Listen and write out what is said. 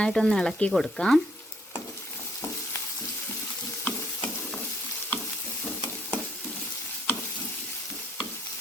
നന്നായിട്ടൊന്ന് ഇളക്കി കൊടുക്കാം.